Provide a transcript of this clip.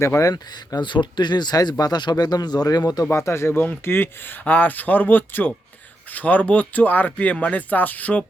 পারেন, কারণ 36 ইঞ্চি সাইজ, বাতাস হবে একদম ঝড়ের মতো বাতাস। এবং কি সর্বোচ্চ সর্বোচ্চ আরপিএম মানে 400।